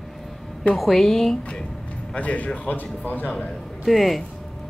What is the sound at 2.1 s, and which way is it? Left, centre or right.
Speech, left.